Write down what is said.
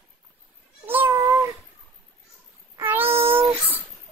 Blue, orange.